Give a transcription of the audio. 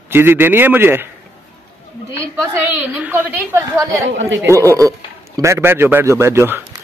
चीज़ी देनी है मुझे? ओ, बैठ बैठ जाओ, बैठ जाओ, बैठ जाओ।